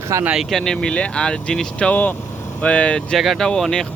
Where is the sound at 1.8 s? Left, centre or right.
Left.